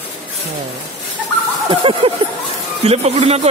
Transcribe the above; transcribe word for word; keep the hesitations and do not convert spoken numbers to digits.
तिला पकडू नको.